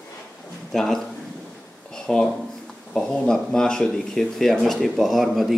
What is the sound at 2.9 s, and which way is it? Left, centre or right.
Speech, centre.